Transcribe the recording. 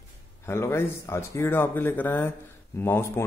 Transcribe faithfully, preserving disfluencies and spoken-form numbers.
Hello guys, आज की video आपके लेकर आए हैं माउस।